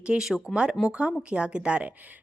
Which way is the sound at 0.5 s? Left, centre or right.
Centre.